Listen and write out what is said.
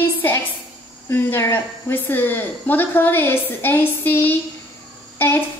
6 and with the model code is AC8.